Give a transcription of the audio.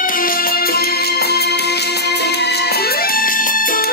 (no speech)